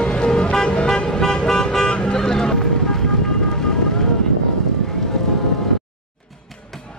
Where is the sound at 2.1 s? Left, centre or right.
Centre.